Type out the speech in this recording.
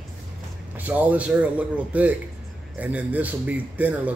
So all this area will look real thick, and then this will be thinner looking.